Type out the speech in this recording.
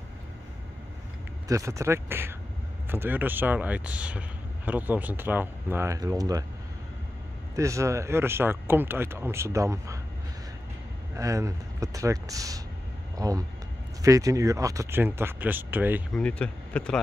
De vertrek van de Eurostar uit Rotterdam Centraal naar Londen. Deze Eurostar komt uit Amsterdam en vertrekt om 14:28 plus 2 minuten vertraging.